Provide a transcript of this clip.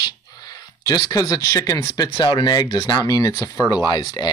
Just because a chicken spits out an egg does not mean it's a fertilized egg.